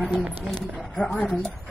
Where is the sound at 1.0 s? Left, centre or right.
Centre.